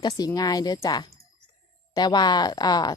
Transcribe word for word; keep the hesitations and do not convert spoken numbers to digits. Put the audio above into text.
ก็สิง่ายเด้อจ้ะ แต่ว่าอ่า